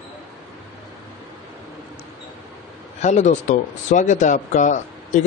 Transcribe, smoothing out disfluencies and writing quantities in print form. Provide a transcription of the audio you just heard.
Hello दोस्तों, स्वागत है आपका एक।